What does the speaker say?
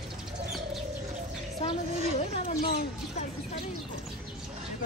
सानो बेबी हो है बाबा, न बिस्तारै बिस्तारै।